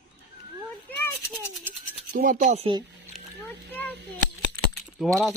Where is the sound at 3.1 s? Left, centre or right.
Centre.